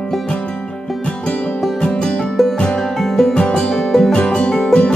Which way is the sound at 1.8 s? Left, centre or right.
Left.